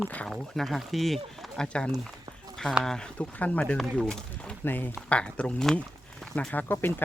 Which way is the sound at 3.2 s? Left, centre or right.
Left.